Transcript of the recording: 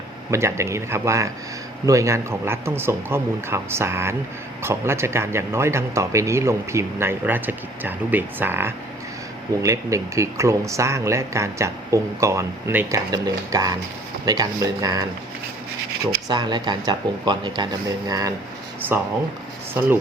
บัญญัติอย่างนี้นะครับว่า หน่วยงานของรัฐต้องส่งข้อมูลข่าวสารของราชการอย่างน้อยดังต่อไปนี้ลงพิมพ์ในราชกิจจานุเบกษา วงเล็บ1คือโครงสร้างและการจัดองค์กรในการดำเนินการในการดำเนินงาน โครงสร้างและการจัดองค์กรในการดำเนินงาน 2. สรุป